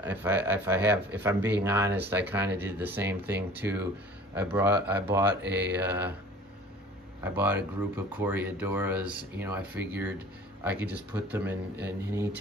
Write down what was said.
If I'm being honest, I kind of did the same thing too. I bought a group of Corydoras. You know, I figured I could just put them in any